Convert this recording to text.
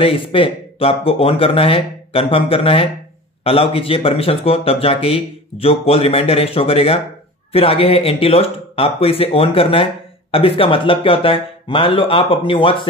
है इस पे, तो आपको ऑन करना है, कंफर्म करना है, अलाउ कीजिए परमिशंस को, तब जाके ही जो कॉल रिमाइंडर है शो करेगा। फिर आगे है एंटी लॉस्ट, आपको इसे ऑन करना है। अब इसका मतलब क्या होता है, मान लो आप अपनी वॉच से